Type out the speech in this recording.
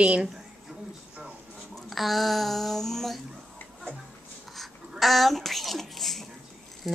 Prince.